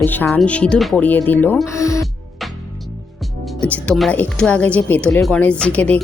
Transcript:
শান সিঁদুর পরিয়ে দিল। তোমরা একটু আগে যে পেতলের গণেশজিকে।